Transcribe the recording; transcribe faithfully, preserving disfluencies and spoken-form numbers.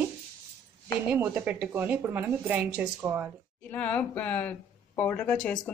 దీన్ని మూత పెట్టుకొని ఇప్పుడు మనం గ్రైండ్ చేసుకోవాలి. ఇలా పౌడర్గా చేసుకున్న.